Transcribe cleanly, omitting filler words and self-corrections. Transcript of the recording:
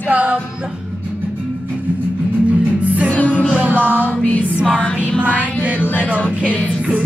Scum. Soon we'll all be smarmy-minded little kids.